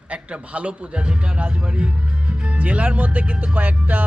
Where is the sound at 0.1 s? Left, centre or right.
Right.